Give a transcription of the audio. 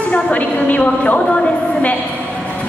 の取り組みを共同で進め。